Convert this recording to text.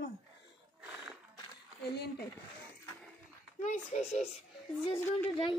Alien type. My species is just going to die.